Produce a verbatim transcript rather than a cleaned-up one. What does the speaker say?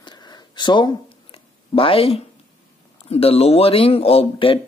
So by the lowering of that.